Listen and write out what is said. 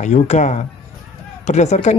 Yoga. Berdasarkan